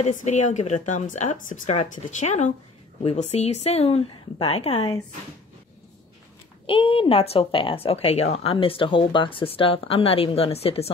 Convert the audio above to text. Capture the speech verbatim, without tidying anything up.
This video, give it a thumbs up, subscribe to the channel. We will see you soon. Bye, guys. And not so fast. Okay, y'all, I missed a whole box of stuff. I'm not even gonna sit this on.